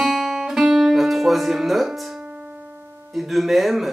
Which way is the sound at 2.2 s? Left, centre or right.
Centre.